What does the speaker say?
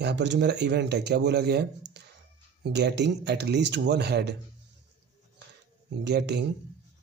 यहाँ पर जो मेरा इवेंट है क्या बोला गया है, getting at least one head, getting।